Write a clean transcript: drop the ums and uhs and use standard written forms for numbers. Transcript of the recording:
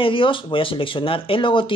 Medios, voy a seleccionar el logotipo.